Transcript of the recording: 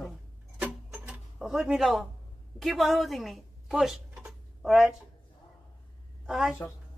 Hold me lower. Keep on holding me. Push. All right. All right.